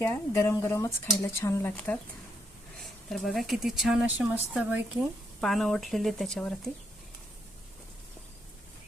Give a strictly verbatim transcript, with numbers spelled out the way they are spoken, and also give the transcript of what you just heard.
त्या गरम गरमच खायला छान लागतात. तर बघा किती छान असे मस्तपैकी पानं ओठलेले त्याच्यावरती.